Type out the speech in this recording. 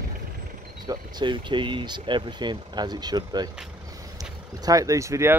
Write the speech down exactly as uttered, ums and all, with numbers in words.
It's got the two keys, everything as it should be. You take these videos.